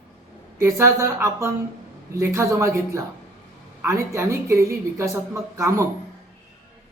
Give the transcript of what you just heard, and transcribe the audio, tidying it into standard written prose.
त्याचा जर आपण लेखाजोखा घेतला आणि त्यांनी केलेली विकासात्मक कामं.